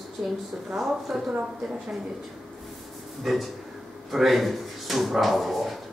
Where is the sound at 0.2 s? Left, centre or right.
Centre.